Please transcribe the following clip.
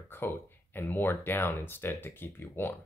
Coat and more down instead to keep you warm.